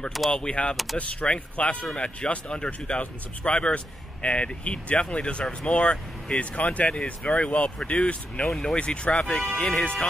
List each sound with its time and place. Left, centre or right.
0.3 s speech: left
8.5 s speech: centre
8.7 s speech: left